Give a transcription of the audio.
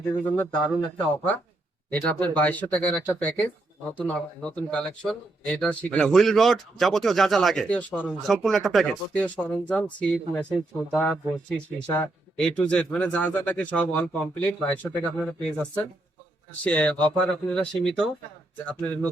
জন্য দারুণ একটা অফার। এটা আপনার 2200 টাকার একটা প্যাকেজ, নতুন নতুন কালেকশন। এটা মানে হুইল রড যাবতীয় যা যা লাগে যাবতীয় সরঞ্জাম, সম্পূর্ণ একটা প্যাকেজ। যাবতীয় সরঞ্জাম, সিট, মেশিন, সুতা, বড়শি, সীসা, A to Z, মানে যা যা লাগে সব অল কমপ্লিট। 2200 টাকা আপনারা পেয়ে যাচ্ছেন। সে অফার আপনারা সীমিত, যে আপনার।